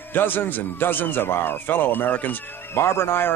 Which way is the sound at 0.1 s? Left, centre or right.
Left.